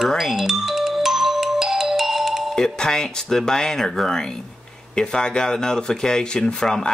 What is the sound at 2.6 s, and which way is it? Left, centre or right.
Speech, centre.